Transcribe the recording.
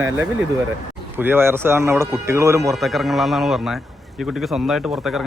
നിലവിൽ ഇതുവരെ. പുതിയ വൈറസ് കാരണം അവിടെ കുട്ടികൾ പോലും പുറത്തേക്ക് ഇറങ്ങണമെന്നാണ് പറഞ്ഞത്. ഈ കുട്ടിക്ക് സ്വന്തമായിട്ട് പുറത്തേക്ക്.